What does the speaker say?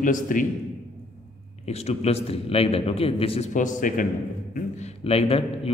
Plus 3, x2 plus 3, like that. Okay, this is first, second number. Like that you.